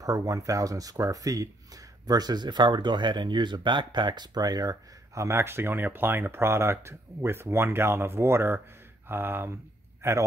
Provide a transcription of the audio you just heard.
per 1,000 square feet, versus if I were to go ahead and use a backpack sprayer, I'm actually only applying the product with 1 gallon of water at